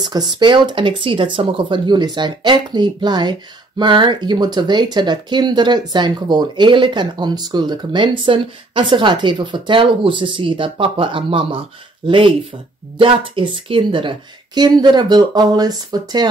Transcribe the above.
Gespeeld en ik zie dat sommige van jullie zijn echt niet blij. Maar je moet weten dat kinderen zijn gewoon eerlijk en onschuldige mensen. En ze gaat even vertellen hoe ze ziet dat papa en mama leven. Dat is kinderen. Kinderen wil alles vertellen.